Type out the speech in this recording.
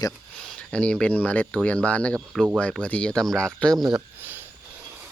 ครับ อันนี้เป็นเมล็ดทุเรียนบ้านนะครับปลูกไว้เพื่อที่จะทำรากเติมนะครับ